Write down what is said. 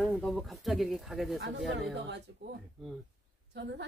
너무 갑자기 이렇게 가게 돼서 많은 걸 미안해요. 얻어가지고 응. 저는.